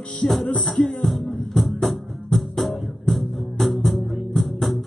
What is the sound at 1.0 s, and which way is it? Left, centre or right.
Music, centre.